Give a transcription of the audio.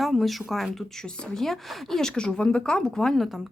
Ми шукаємо тут щось своє. І я ж кажу, в МБК буквально там.